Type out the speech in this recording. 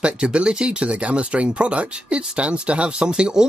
Respectability to the Gammastrain product, it stands to have something